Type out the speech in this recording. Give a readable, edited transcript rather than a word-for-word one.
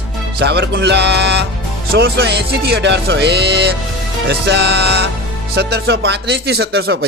Savarkundla 1680થી 1801, Dhasa 1735થી 1700.